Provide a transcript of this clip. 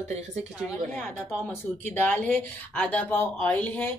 तरीके से खिचड़ी बनाए। आधा पाव मसूर की दाल है, आधा पाव ऑयल है।